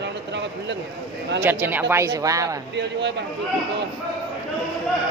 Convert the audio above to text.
ចិត្តជាអ្នកវាយសេវាបាទ។